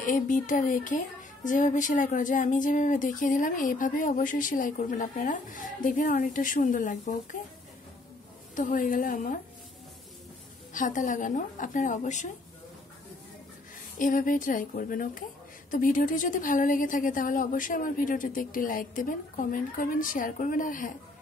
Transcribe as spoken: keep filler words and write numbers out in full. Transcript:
এই বিটটা রেখে যেভাবে সেলাই করা যায়, আমি যেভাবে দেখিয়ে দিলাম এইভাবে অবশ্যই সেলাই করবেন আপনারা, দেখবেন অনেকটা সুন্দর লাগবে। ওকে, তো হয়ে গেল আমার হাতা লাগানো। আপনারা অবশ্যই এভাবেই ট্রাই করবেন। ওকে, তো ভিডিওটি যদি ভালো লেগে থাকে তাহলে অবশ্যই আমার ভিডিওটিতে একটি লাইক দেবেন, কমেন্ট করবেন, শেয়ার করবেন, আর হ্যাঁ।